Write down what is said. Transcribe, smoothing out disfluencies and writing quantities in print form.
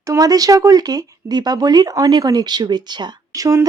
তোমাদের সকলকে দীপাবলির অনেক অনেক শুভেচ্ছা। সন্ধ্যা।